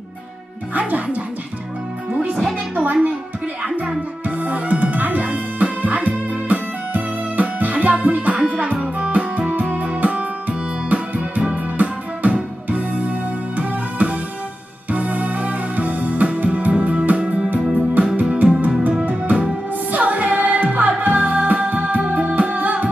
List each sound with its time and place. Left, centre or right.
0.7 s music: right
2.7 s music: right
4.4 s music: right
9.5 s music: right
13.6 s music: right
17.5 s music: right